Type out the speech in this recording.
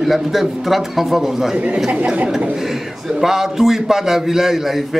Il a peut-être 30 enfants comme ça. Partout il part dans le village, il fait.